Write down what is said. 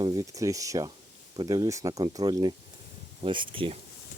Від кліща. Подивлюсь на контрольні листки.